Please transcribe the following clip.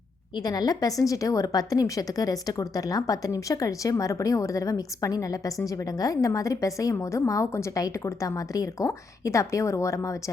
இதை நல்லா பிசைஞ்சிட்டு ஒரு 10 நிமிஷத்துக்கு ரெஸ்ட் கொடுத்துடலாம். 10 நிமிஷம் கழித்து மறுபடியும் ஒரு தடவை மிக்ஸ் பண்ணி நல்லா பிசைஞ்சு விடுங்க. இந்த மாதிரி பிசையும் போது மாவு கொஞ்சம் டைட்டு கொடுத்தா மாதிரி இருக்கும். இதை அப்படியே ஒரு ஓரமாக வச்சு.